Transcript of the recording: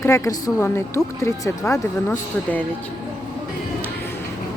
Крекер солоний тук 32,99.